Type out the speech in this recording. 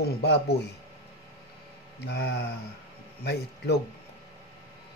Baboy na may itlog.